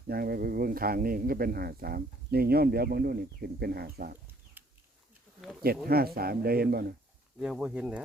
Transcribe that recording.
ย่างไปเบิ่งข้างนี่มันก็เป็น53นี่โยมเดี๋ยวเบิ่งดูนี่ขึ้นเป็น53 753ได้เห็นบ่นะ เรียกว่าเห็นแล้ว